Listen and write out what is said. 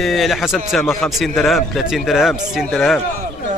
على حسب الثمن، 50 درهم، 30 درهم، 60 درهم.